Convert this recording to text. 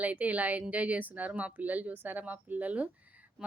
అయితే ఇలా ఎంజాయ్ చేస్తున్నారు. మా పిల్లలు చూసారా? మా పిల్లలు.